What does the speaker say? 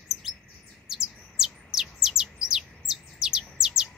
(no speech)